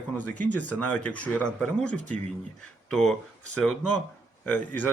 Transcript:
Воно закінчиться, навіть якщо Іран переможе в тій війні, то все одно Ізраїль.